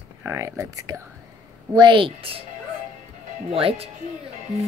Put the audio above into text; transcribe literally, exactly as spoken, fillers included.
Alright, let's go. Wait. What?